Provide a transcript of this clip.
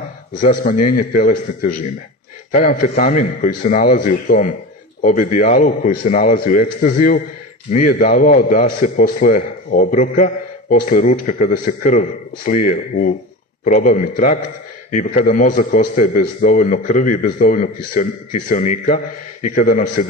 Za smanjenje telesne težine. Taj amfetamin koji se nalazi u tom obedijalu, koji se nalazi u ekstaziju, nije davao da se posle obroka, posle ručka, kada se krv slije u probavni trakt i kada mozak ostaje bez dovoljno krvi i bez dovoljno kiseonika i kada nam se